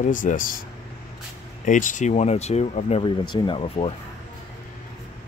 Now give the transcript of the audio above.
What is this? HT102? I've never even seen that before.